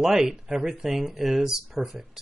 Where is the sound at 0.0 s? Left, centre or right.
Centre.